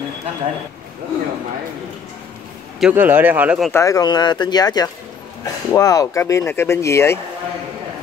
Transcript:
Chú cứ lựa đây, hồi đó con tới con tính giá cho. Wow, cabin này cabin gì vậy?